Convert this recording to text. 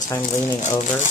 Time leaning over.